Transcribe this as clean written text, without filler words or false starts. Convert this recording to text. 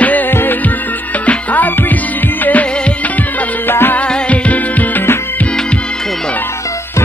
I appreciate my life. Come on.